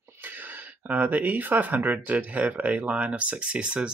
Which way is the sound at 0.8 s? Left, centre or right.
Right.